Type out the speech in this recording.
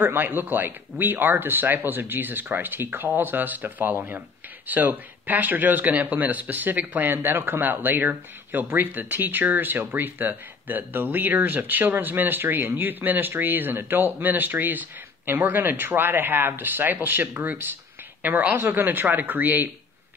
It might look like. We are disciples of Jesus Christ. He calls us to follow him. So Pastor Joe's going to implement a specific plan. That'll come out later. He'll brief the teachers. He'll brief the leaders of children's ministry and youth ministries and adult ministries. And we're going to try to have discipleship groups. And we're also going to try to create